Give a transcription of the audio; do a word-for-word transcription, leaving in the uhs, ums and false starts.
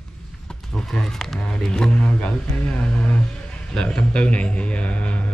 Ok, à, Điền Quân gửi cái uh, lời tâm tư này thì uh,